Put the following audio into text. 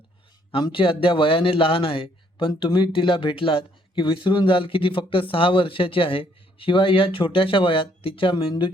आमची आद्या वयाने लहान आहे, पण तुम्ही तिला भेटलात की विसरून जाल की ती फक्त 6 वर्षाची आहे. शिवाय या छोट्याशा वयात तिच्या मेंदू.